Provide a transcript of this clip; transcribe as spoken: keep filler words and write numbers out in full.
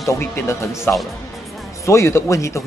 都会变得很少了，所有的问题都会。